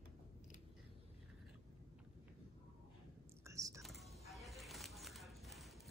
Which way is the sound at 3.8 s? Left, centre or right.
Centre.